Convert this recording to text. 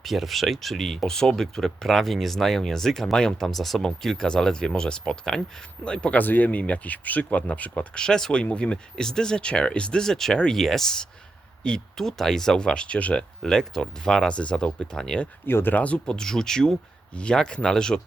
Pierwszej, czyli osoby, które prawie nie znają języka, mają tam za sobą kilka zaledwie może spotkań. No i pokazujemy im jakiś przykład, na przykład krzesło, i mówimy: Is this a chair? Is this a chair? Yes. I tutaj zauważcie, że lektor dwa razy zadał pytanie i od razu podrzucił, jak należy.